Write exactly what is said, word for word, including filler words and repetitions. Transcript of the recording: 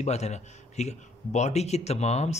बात है ना, ठीक है। बॉडी के तमाम।